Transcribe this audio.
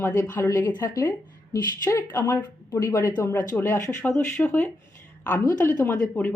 তোমাদের ভালো লেগে থাকলে নিশ্চয়ই আমার পরিবারে তোমরা চলে আসো সদস্য হয়ে, আমিও তাহলে তোমাদের পরিবার।